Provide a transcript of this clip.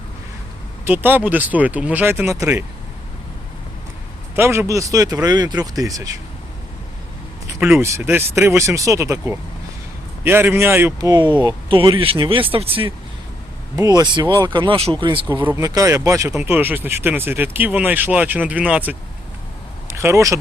То та буде стоїти, умножайте на 3. Та вже буде стоїти в районі 3000. В плюсі. Десь 3800 отако. Я рівняю по тогорічній виставці. Була сівалка нашого українського виробника. Я бачив, там теж щось на 14 рядків вона йшла чи на 12. Хороша.